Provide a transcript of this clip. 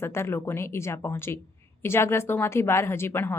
17 લોકોને ઈજા પહોંચી. ઈજાગ્રસ્તોમાંથી 12 હજી પણ.